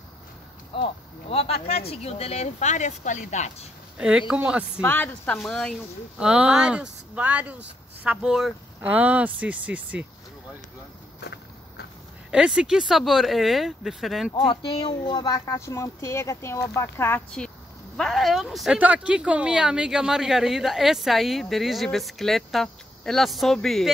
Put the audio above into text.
Ó, o abacate, Guilda, ele é várias qualidades. É como assim? Vários tamanhos, vários sabor. Ah, sim. Esse que sabor é diferente? Ó, tem o abacate manteiga, tem o abacate. Eu não sei. Eu tô aqui com minha amiga Margarida. Essa aí dirige bicicleta. Ela sobe.